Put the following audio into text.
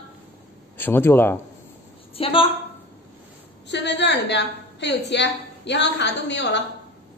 什么丢了？钱包、身份证里面还有钱，银行卡都没有了。